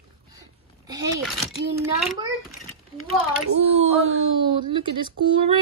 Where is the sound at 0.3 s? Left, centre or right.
Centre.